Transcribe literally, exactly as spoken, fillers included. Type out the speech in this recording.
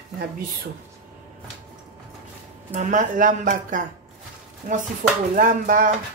Na biso. Mama lambaka, mwasi fo kolamba.